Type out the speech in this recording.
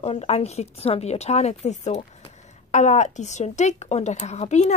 Und eigentlich liegt es nur am Biotan, jetzt nicht so. Aber die ist schön dick und der Karabiner